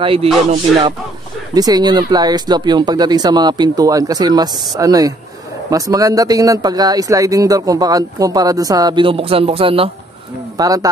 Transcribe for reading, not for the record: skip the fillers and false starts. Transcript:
Idea nung pinaka disenyo ng Flyers Loft yung pagdating sa mga pintuan kasi mas ano eh, mas maganda tingnan pag sliding door kumpara doon sa binubuksan-buksan, no? Parang.